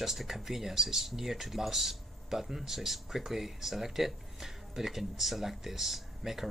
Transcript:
Just the convenience, it's near to the mouse button, so it's quickly selected, but you can select this, make a